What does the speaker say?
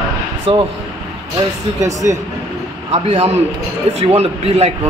So, as you can see, abhi hum, if you want to be like